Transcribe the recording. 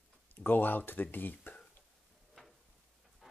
Go out to the deep.